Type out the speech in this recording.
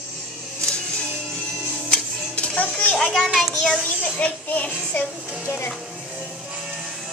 Okay, I got an idea. Leave it right there so we could get a.